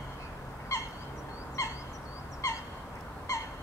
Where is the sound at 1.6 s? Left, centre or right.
Left.